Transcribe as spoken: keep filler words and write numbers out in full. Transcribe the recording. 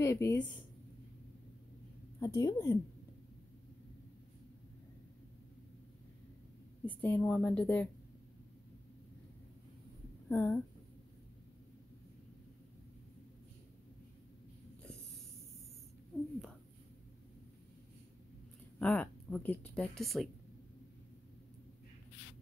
Babies. How doing? You staying warm under there? Huh? Mm. All right, we'll get you back to sleep.